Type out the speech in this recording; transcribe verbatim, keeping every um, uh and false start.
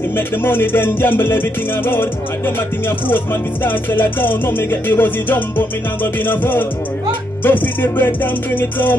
He make the money, then gamble everything around. And them a thing a force, man, we start sell a town. No me get the buzzy jump, but me not go be no fool. Go for the bread and bring it home.